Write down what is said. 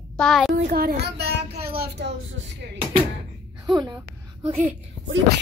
Bye. I finally got him. I'm back. I left. I was a scaredy cat. Oh no. Okay. What do you